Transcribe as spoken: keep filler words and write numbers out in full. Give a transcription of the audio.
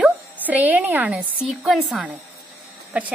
ശ്രേണിയാണ്, സീക്വൻസ് ആണ്. പക്ഷെ.